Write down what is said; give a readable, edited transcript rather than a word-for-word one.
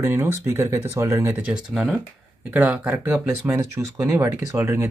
ఇప్పుడు నేను స్పీకర్కి అయితే సోల్డరింగ్ అయితే చేస్తున్నాను. ఇక్కడ కరెక్ట్గా ప్లస్ మైనస్ చూసుకొని వాటికి సోల్డరింగ్ అయితే.